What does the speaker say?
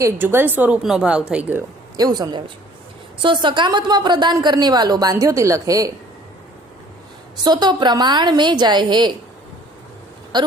જુગલ સ્વરૂપનો ભાવ થઈ ગયો, એવું સમજાવે છે. સો સકામતમાં પ્રદાન કરને વાલો બાંધ્યો તિલક હે, સો તો પ્રમાણ મેં જાય હે.